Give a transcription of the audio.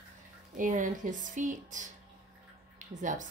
And his feet, his